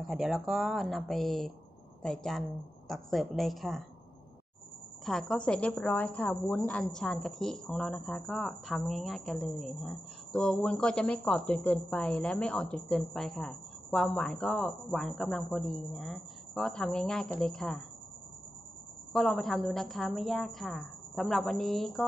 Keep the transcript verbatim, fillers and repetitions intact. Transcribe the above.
ค่ะเดี๋ยวเราก็นำไป ใส่จานตักเสิร์ฟเลยค่ะ ค่ะก็เสร็จเรียบร้อยค่ะวุ้นอัญชันกะทิของเรานะคะ ก็ทำง่ายๆกันเลยนะตัววุ้นก็จะไม่กรอบจนเกินไป และไม่อ่อนจนเกินไปค่ะ ความหวานก็หวานกำลังพอดีนะ ก็ทำง่ายๆกันเลยค่ะ ก็ลองไปทำดูนะคะไม่ยากค่ะสำหรับวันนี้ก็